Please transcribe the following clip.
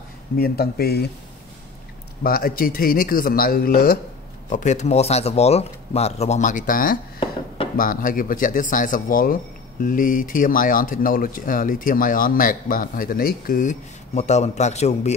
មានតាំងពីបាទ HGT នេះគឺសំដៅលើប្រភេទថ្ម40 V បាទរបស់ Makita បាទហើយគេបញ្ជាក់ទៀត40 V lithium ion technology lithium ion Max បាទហើយទៅនេះគឺ motor មិនប្រើធ្យូង។